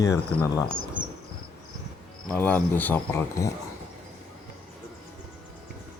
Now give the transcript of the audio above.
இருக்குது. நல்லா நல்லா இருந்து சாப்பிட்றதுக்கு.